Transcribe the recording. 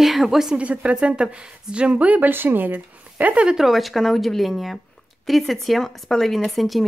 80% с джимбы большемерит. Эта ветровочка, на удивление, 37,5 см.